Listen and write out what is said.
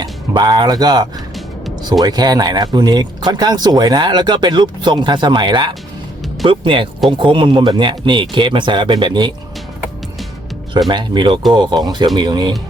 บางแล้วก็ สวยแค่ไหนนะรุ่นนี้ค่อนข้างสวยนะ แล้วก็เป็นรูปทรงทันสมัยละ ปุ๊บเนี่ยโค้งๆมนๆแบบเนี้ยนี่เคสมันใส่แล้วเป็นแบบนี้ สวยไหมมีโลโก้ของเสี่ยวมี่ตรงนี้